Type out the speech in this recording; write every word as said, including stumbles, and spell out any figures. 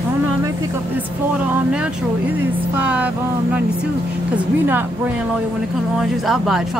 I don't know, I may pick up this Florida um, Natural. It is five um ninety-two because we not brand loyal when it comes to orange juice. I buy.